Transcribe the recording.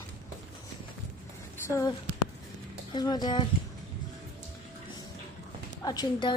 So, here's my dad watching.